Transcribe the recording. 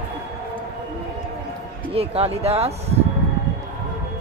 ये कालिदास।